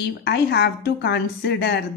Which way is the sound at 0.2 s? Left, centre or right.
Left.